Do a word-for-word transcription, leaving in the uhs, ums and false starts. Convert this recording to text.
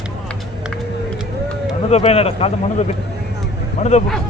మన్ను దొబ్బేనాడు కాదు, మన్ను దొబ్బే, మన్ను దొబ్బు.